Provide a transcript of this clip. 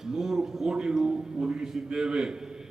100 ಕೋಟಿ ರು ಒದಗಿಸಿದ್ದೇವೆ.